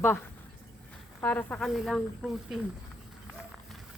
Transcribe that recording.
Ba para sa kanilang protein.